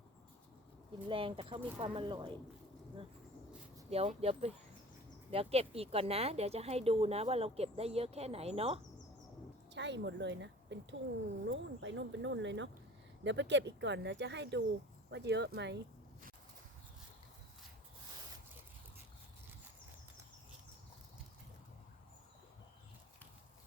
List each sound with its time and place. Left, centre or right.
1.0 s speech: right
3.8 s speech: right
9.7 s speech: right